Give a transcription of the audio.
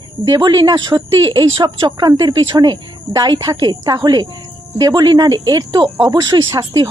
দেবলীনা সত্যিই এই সব চক্রান্তের পিছনে দায়ী থাকে, তাহলে দেবলীনার এর তো অবশ্যই শাস্তি।